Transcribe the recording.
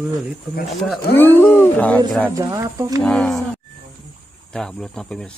Beulit pemirsa. Pemirsa jatuh pemirsa. Tah belutna pemirsa.